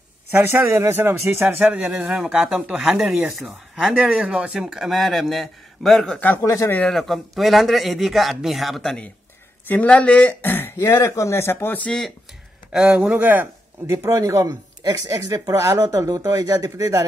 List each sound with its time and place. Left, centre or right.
0.3 s speech: right
1.7 s speech: centre
6.1 s speech: left
6.4 s speech: left
6.9 s a man's voice: centre
9.7 s speech: centre
11.8 s speech: centre
12.7 s speech: centre
13.9 s speech: right